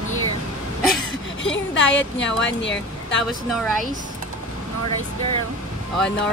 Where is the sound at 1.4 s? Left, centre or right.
Left.